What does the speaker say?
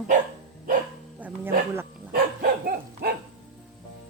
Dami niyang bulaklak.